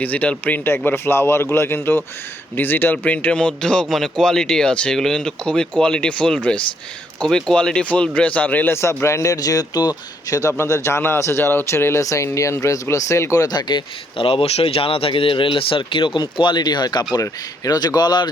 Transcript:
Digital print একবার ফ্লাওয়ারগুলো কিন্তু digital প্রিন্টের মধ্যেও মানে কোয়ালিটি আছে, এগুলো কিন্তু খুবই কোয়ালিটিফুল ড্রেস, খুবই কোয়ালিটিফুল ড্রেস। আর রেলেসা ব্র্যান্ডের যেহেতু, সেহেতু আপনাদের জানা আছে, যারা হচ্ছে রেলেসা ইন্ডিয়ান ড্রেসগুলো সেল করে থাকে তারা অবশ্যই জানা থাকে যে রেলেসার কীরকম কোয়ালিটি হয় কাপড়ের। এটা হচ্ছে গলার।